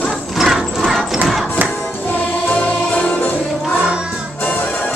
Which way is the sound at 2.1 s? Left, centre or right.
Left.